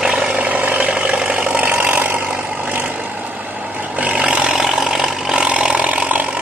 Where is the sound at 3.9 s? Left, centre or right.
Right.